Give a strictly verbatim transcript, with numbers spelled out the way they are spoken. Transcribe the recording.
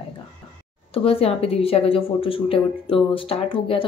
तो बस यहाँ पे दिविशा का जो फ़ोटोशूट है वो स्टार्ट हो गया था।